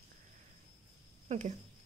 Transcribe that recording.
Okay.